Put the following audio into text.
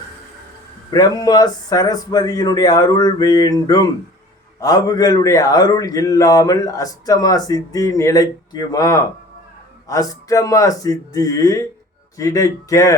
பிரம்மா சரஸ்வதியினுடைய அருள் வேண்டும். அவர்களுடைய அருள் இல்லாமல் அஷ்டமா சித்தி நிலைக்குமா? அஷ்டமா சித்தி கிடைக்க.